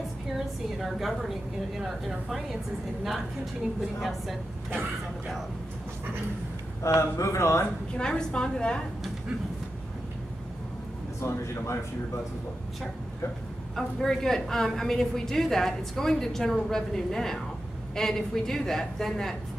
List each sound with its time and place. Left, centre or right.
0.7 s a woman's voice: centre
6.8 s speech: left
7.9 s a woman's voice: centre
11.1 s speech: left
13.7 s a woman's voice: centre